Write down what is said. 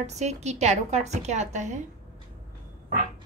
से कि tarot card से क्या आता है।